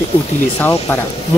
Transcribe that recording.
Utilizado para